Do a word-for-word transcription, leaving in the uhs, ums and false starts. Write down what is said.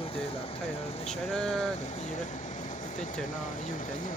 Thì là thay nó sẽ đó được gì đó tết chờ nó yêu chạy.